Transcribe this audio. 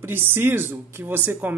Preciso que você comece.